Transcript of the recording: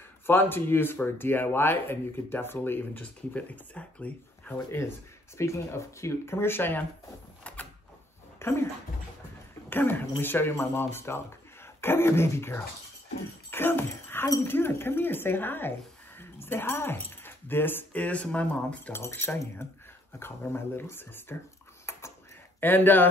Fun to use for a DIY, and you could definitely even just keep it exactly how it is. Speaking of cute, come here, Cheyenne. Come here. Come here. Let me show you my mom's dog. Come here, baby girl. Come here. How you doing? Come here. Say hi. Say hi. This is my mom's dog, Cheyenne. I call her my little sister. And